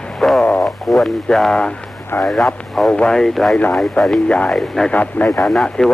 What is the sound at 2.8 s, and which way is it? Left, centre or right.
Speech, centre.